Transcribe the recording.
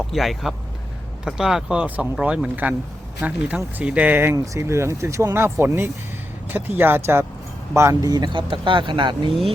ใหญ่ครับ ตะกร้าก็ 200 เหมือนกันนะมีทั้งสีแดง สีเหลืองช่วงหน้าฝนนี่ แคทยาจะบานดีนะครับ ตะกร้าขนาดนี้